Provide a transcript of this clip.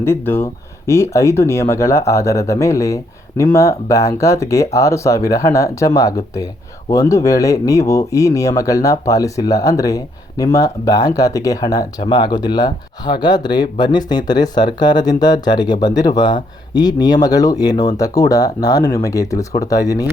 ಬಂದಿದ್ದು, ಈ 5 ನಿಯಮಗಳ ಆಧಾರದ ಮೇಲೆ ನಿಮ್ಮ ಬ್ಯಾಂಕ್ ಖಾತೆಗೆ 6,000 ಹಣ ಜಮಾ ಆಗುತ್ತೆ. ಒಂದು ವೇಳೆ ನೀವು ಈ ನಿಯಮಗಳನ್ನ ಪಾಲಿಸಿಲ್ಲ ಅಂದರೆ ನಿಮ್ಮ ಬ್ಯಾಂಕ್ ಖಾತೆಗೆ ಹಣ ಜಮಾ ಆಗೋದಿಲ್ಲ. ಹಾಗಾದರೆ ಬನ್ನಿ ಸ್ನೇಹಿತರೆ, ಸರ್ಕಾರದಿಂದ ಜಾರಿಗೆ ಬಂದಿರುವ ಈ ನಿಯಮಗಳು ಏನು ಅಂತ ಕೂಡ ನಾನು ನಿಮಗೆ ತಿಳಿಸ್ಕೊಡ್ತಾ ಇದ್ದೀನಿ.